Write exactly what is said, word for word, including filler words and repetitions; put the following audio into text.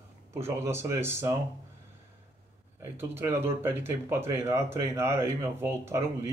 Pros jogos da seleção. Aí todo treinador pede tempo pra treinar, treinar aí, meu, voltaram.